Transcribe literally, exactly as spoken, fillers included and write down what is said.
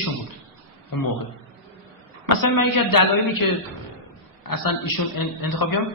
بود اون موقع. مثلا من یکی از دلایلی که اصلا ایشون انتخاب کردم.